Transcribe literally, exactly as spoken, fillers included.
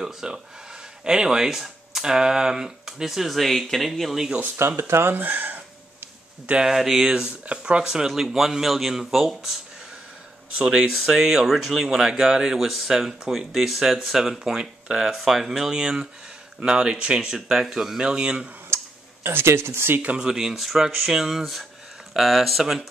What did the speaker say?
So, anyways, um, this is a Canadian legal stun baton that is approximately one million volts. So they say originally when I got it, it was seven point. They said seven point five million. Now they changed it back to a million. As you guys can see, it comes with the instructions. Uh, seven.